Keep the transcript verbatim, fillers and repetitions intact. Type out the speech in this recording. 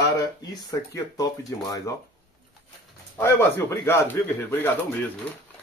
Cara, isso aqui é top demais, ó. Aí, Mazinho, obrigado, viu, guerreiro? Obrigadão mesmo, viu?